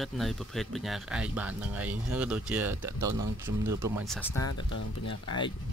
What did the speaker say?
នៅប្រភេទបញ្ញាក្អែកបាទហ្នឹងហើយ ក៏ដូចជាតទៅនឹងជំនឿព្រហ្មញ្ញសាសនា តទៅនឹងបញ្ញាក្អែក។